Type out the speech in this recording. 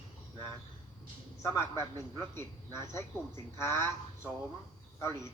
นะ สมัครแบบหนึ่งธุรกิจนะใช้กลุ่มสินค้าโสมเกาหลี